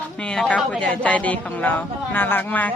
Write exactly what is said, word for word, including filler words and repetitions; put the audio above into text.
นี่นะคะผู้ใหญ่ใจดีของเรา น่ารักมาก